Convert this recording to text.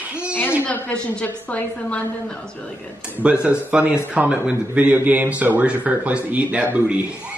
And the fish and chips place in London, that was really good too. But it says funniest comment wins a video game, so where's your favorite place to eat? That booty.